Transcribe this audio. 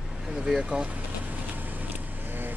In the vehicle. And